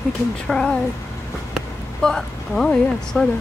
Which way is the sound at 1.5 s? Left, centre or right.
Centre.